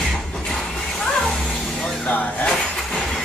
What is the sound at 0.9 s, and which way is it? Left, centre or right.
Music, centre.